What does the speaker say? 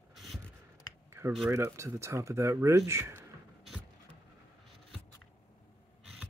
Cover right up to the top of that ridge.